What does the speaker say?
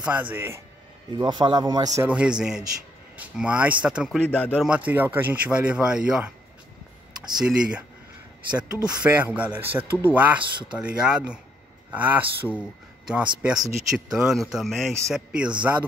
Fazer. Igual falava o Marcelo Rezende. Mas tá tranquilidade. Olha o material que a gente vai levar aí, ó. Se liga. Isso é tudo ferro, galera. Isso é tudo aço, tá ligado? Aço. Tem umas peças de titânio também. Isso é pesado.